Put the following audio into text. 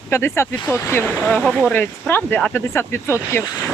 50% говорить правди, а 50%